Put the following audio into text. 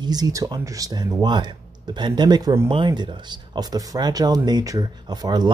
Easy to understand why. The pandemic reminded us of the fragile nature of our